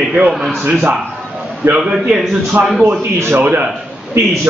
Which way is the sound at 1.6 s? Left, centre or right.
Right.